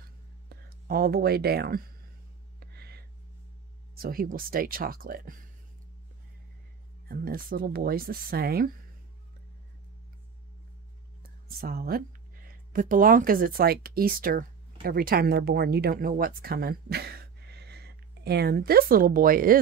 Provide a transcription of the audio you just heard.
All the way down. So he will stay chocolate. And this little boy's the same. Solid. With Bolonkas, it's like Easter every time they're born. You don't know what's coming. And this little boy is